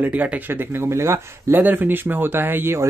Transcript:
का टेक्सचर देखने को मिलेगा, लेदर फिनिश में होता है ये। और